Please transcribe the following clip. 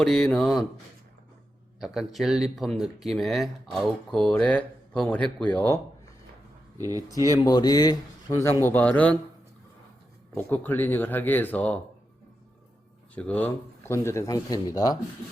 머리는 약간 젤리펌 느낌의 아웃컬에 펌을 했고요. 이 뒤에 머리 손상 모발은 복구 클리닉을 하기 위해서 지금 건조된 상태입니다.